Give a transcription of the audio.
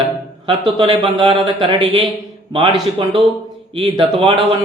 10 ತೊಲೆ ಬಂಗಾರದ ಕರಡಿಗೆ ಮಾಡಿಸಿಕೊಂಡು ಈ ದತ್ವಾಡವನ್ನು.